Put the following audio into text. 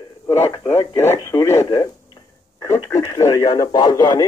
Irak'ta gerek Suriye'de Kürt güçleri yani Barzani.